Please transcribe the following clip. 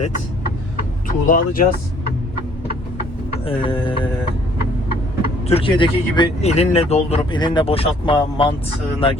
Adet tuğla alacağız. Türkiye'deki gibi elinle doldurup elinle boşaltma mantığına.